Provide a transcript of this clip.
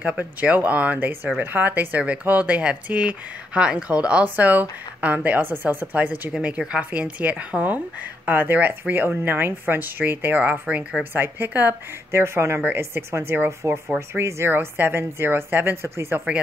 Cup of Joe on. They serve it hot, they serve it cold, they have tea, hot and cold also. They also sell supplies that you can make your coffee and tea at home. They're at 309 Front Street. They are offering curbside pickup. Their phone number is 610-443-0707. So please don't forget.